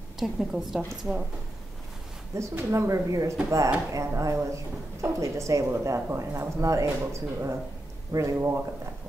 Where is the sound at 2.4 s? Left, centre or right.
Right.